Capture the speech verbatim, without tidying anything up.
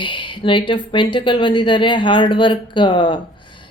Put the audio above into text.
Knight of Pentacle ಬಂದಿದ್ದಾರೆ. Hard work.